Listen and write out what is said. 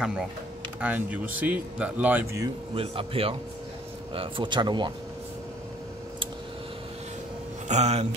Camera, and you will see that LiveView will appear for channel 1. And